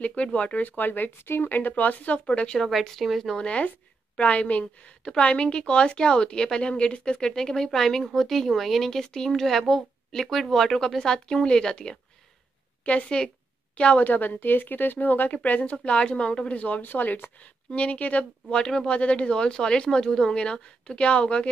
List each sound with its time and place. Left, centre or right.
0.0 s speech: left
1.5 s speech: left
2.2 s speech: left
2.7 s speech: centre
3.3 s speech: left
5.0 s speech: left
12.9 s speech: left
13.7 s a woman's voice: left
14.0 s speech: left
16.8 s speech: left
17.4 s speech: left
18.6 s speech: centre
18.9 s speech: left